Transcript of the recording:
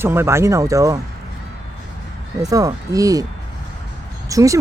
정말 많이 나오죠. 그래서 이 중심